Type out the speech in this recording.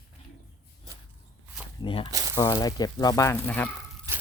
นี่ฮะก็ไล่เก็บรอบบ้านนะครับ